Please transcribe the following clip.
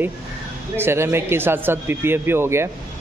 Ceramic के साथ साथ PPF भी हो गया।